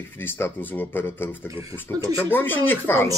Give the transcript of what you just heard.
chwili status u operatorów tego push to talka, bo oni się nie chwalą.